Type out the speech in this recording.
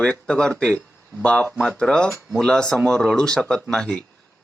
व्यक्त करते. बाप मात्र मुलासमोर रडू शकत नाही.